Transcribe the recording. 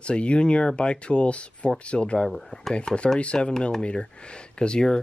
It's a Unior Bike Tools fork seal driver, okay, for 37 millimeter, because your